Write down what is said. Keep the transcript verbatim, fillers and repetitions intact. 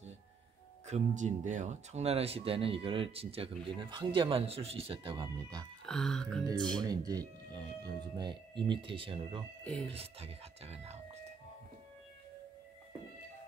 금지인데요. 청나라 시대는 이거를 진짜 금지는 황제만 쓸 수 있었다고 합니다. 아, 금지. 그런데 요거는 이제 예, 요즘에 이미테이션으로 예. 비슷하게 가짜가 나옵니다.